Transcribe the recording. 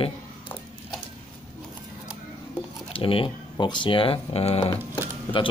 Ini boxnya. Kita